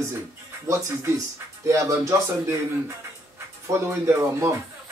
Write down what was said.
What is this? They have just been following their mom.